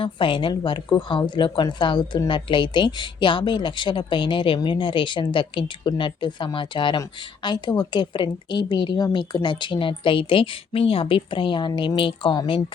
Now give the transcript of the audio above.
Final వరకు హౌస్లో కొనసాగుతున్నట్లయితే 50 లక్షల పైన రెమ్యూనరేషన్ దక్కించుకున్నట్టు సమాచారం. అయితే ఓకే ఫ్రెండ్స్, ఈ వీడియో మీకు నచ్చినట్లయితే మీ అభిప్రాయాన్ని మీ కామెంట్.